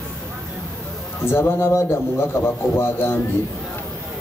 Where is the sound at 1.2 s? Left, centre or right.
Left.